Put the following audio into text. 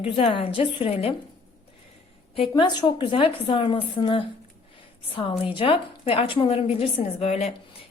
Güzelce sürelim. Pekmez çok güzel kızarmasını sağlayacak ve açmaların bilirsiniz böyle.